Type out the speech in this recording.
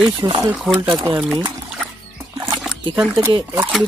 এই সর্ষের খোলটাকে আমি এখান থেকে 1 লিটার।